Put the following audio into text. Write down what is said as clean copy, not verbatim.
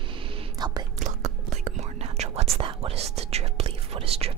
Help it look like more natural. What's that? What is the drip leaf? What is drip?